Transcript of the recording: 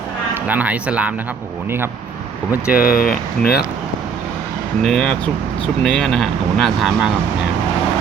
ร้านอาหารอิสลามนะครับโอ้โหนี่ครับ ผมมาเจอเนื้อซุปเนื้อนะฮะโอ้โหน่าทานมากครับนะ